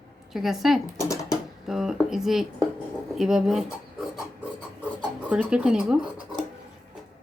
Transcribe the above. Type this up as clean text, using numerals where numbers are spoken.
ঠিক আছে? তো এই যে এভাবে করে কেটে নিব।